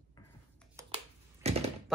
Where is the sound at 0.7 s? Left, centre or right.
Centre.